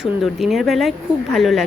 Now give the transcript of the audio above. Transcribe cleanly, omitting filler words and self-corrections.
সুন্দর, দিনের বেলায় খুব ভালো লাগে।